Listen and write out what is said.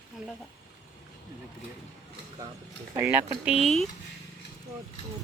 அவ்வளோதான். வெள்ளைக்குட்டி.